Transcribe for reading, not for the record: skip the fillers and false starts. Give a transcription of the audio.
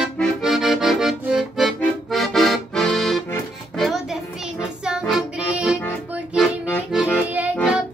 Dou definição do grito porque me criei.